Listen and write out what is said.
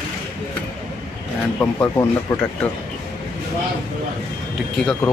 And bumper को अंदर protector, dicky का क्रोम।